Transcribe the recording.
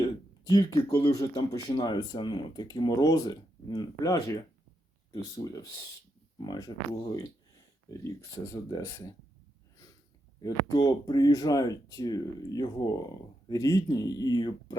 Тільки коли вже там починаються, ну, такі морози, на пляжі тусує майже круглий рік, це з Одеси, то приїжджають його рідні і.